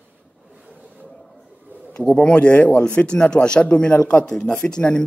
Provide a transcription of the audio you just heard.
Tuko pamoja eh? Wal fitnatu ashaddu min alqatl, na fitna ni.